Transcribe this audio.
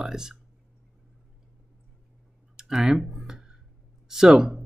All right. So